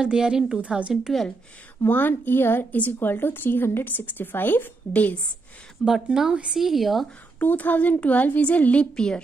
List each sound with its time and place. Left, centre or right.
0.0 s a woman's voice: centre
1.9 s a woman's voice: left
5.9 s speech: centre
7.3 s a woman's voice: left